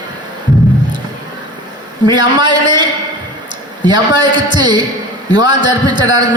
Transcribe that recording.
మీ అమ్మాయిని ఈ అబ్బాయికి ఇచ్చి వివాహం జరిపించడానికి.